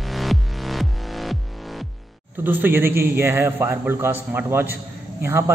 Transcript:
तो दोस्तों ये देखिए, यह है फायरबोल्ट का स्मार्ट वॉच। यहाँ पर।